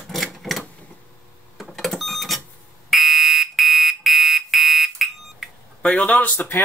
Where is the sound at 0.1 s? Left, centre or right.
Centre.